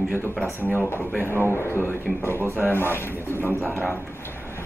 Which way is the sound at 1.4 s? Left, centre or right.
Left.